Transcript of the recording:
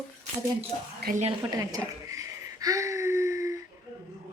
അത് കാണിക്കും, കല്യാണ ഫോട്ടോ കാണിച്ചു കൊടുക്കും.